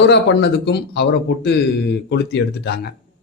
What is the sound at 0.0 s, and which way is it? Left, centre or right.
Speech, left.